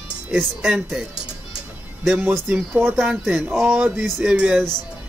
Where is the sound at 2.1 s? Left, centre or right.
Right.